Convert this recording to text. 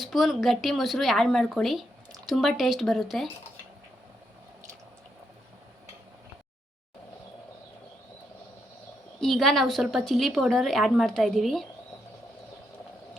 Spoon ಗಟ್ಟಿ ಮೊಸರು add ಮಾಡ್ಕೊಳ್ಳಿ, ತುಂಬ ಟೇಸ್ಟ್ ಬರುತ್ತೆ. ಈಗ ನಾವು ಸ್ವಲ್ಪ chilli powder add ಮಾಡ್ತಾಯಿದ್ದೀವಿ.